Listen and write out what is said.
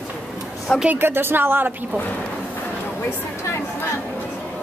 Okay, good. There's not a lot of people. Don't waste our time. Come on.